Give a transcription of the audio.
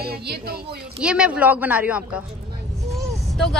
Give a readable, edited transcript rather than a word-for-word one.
ये मैं व्लॉग बना रही हूँ आपका। तो।